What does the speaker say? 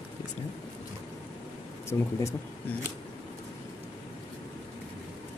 इसमें सोनू खोलते हैं इसको।